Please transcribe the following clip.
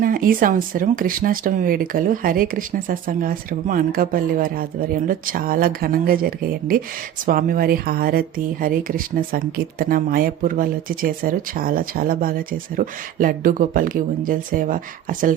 ఈ సంవత్సరం కృష్ణాష్టమి వేడుకలు హరే కృష్ణ సత్సంగాశ్రమం అనకాపల్లి వారి ఆధ్వర్యంలో చాలా ఘనంగా జరిగాయండి. స్వామివారి హారతి, హరే కృష్ణ సంకీర్తన మాయాపూర్ వాళ్ళు వచ్చి చేశారు. చాలా చాలా బాగా చేశారు. లడ్డు గోపాల్కి ఉంజల్ సేవ అసలు.